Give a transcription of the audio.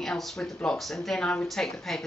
Else with the blocks, and then I would take the paper.